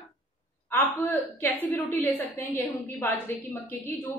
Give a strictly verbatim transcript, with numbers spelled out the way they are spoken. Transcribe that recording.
आप कैसी भी रोटी ले सकते हैं, गेहूं की, बाजरे की, मक्के की, जो।